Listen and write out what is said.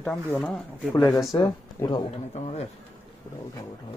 টান দিও না, খুলে গেছে। উঠাও উঠাও। উঠাও উঠাও উঠাও।